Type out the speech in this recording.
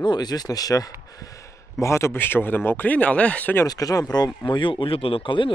Ну і звісно, ще багато без чого нема України, але сьогодні розкажу вам про мою улюблену калину.